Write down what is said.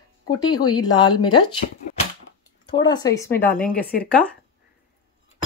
कुटी हुई लाल मिर्च, थोड़ा सा इसमें डालेंगे सिरका।